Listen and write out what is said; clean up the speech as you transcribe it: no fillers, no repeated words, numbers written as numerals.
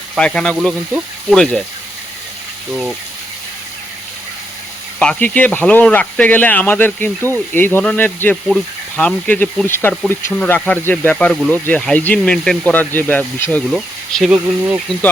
পায়খানাগুলো কিন্তু পড়ে যায়। তো পাখিকে ভালো রাখতে গেলে আমাদের কিন্তু এই ধরনের যে ফার্মকে যে পরিষ্কার পরিচ্ছন্ন রাখার যে ব্যাপারগুলো, যে হাইজিন মেনটেন করার যে বিষয়গুলো, সেগুলো কিন্তু।